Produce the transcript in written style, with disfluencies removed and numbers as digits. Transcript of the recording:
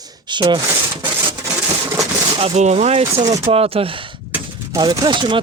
Що або ламається лопата, але краще мати.